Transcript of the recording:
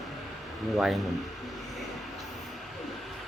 ไม่ว่าหยัง